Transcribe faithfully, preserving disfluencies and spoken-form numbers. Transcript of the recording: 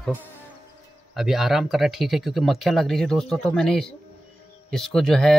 अभी आराम कर रहा है, ठीक है, क्योंकि मक्खियाँ लग रही थी दोस्तों, तो मैंने इस, इसको जो है।